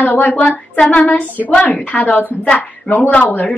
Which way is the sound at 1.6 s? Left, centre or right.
Left.